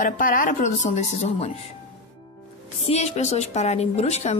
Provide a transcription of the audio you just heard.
Para parar a produção desses hormônios. Se as pessoas pararem bruscamente